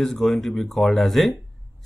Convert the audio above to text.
Is going to be called as a